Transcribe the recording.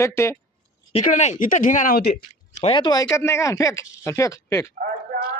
फेकते इकडे नाही, इथं धिंगाणा होते. भैया, तू ऐकत नाही का? Fake, fake, fake.